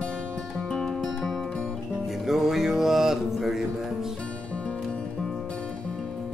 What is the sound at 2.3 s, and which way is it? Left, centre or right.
Music, centre.